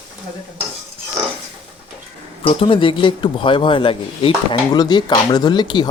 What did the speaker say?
প্রথমে দেখলে একটু ভয় ভয় লাগে, এই ঠ্যাংগুলো দিয়ে কামড়ে ধরলে কি হয়।